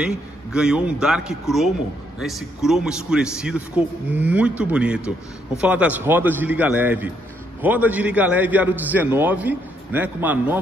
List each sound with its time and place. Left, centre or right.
0.0 s a man's voice: centre